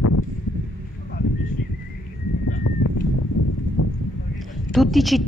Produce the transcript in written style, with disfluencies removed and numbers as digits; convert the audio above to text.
Tutti i cittadini.